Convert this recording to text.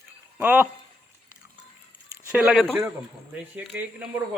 ও, সে লাগে তো। সেরকম। এক নম্বর।